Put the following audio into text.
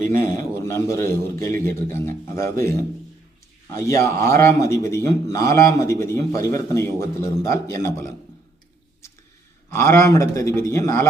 அப்படின்னு ஒரு நண்பர் ஒரு கேள்வி கேட்டிருக்காங்க. அதாவது ஐயா, ஆறாம் அதிபதியும் நாலாம் அதிபதியும் பரிவர்த்தனை யோகத்தில் இருந்தால் என்ன பலன்? ஆறாம் இடத்ததிபதியும் நாலாம்